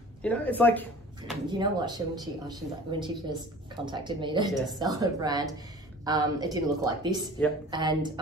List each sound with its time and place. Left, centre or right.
0.2 s speech: centre
1.6 s speech: centre